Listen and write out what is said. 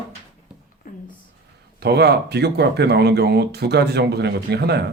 The가 비교급 앞에 나오는 경우 두 가지 정도 되는 것 중에 하나야.